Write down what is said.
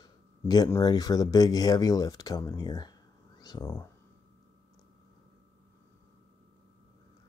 Getting ready for the big heavy lift coming here. So.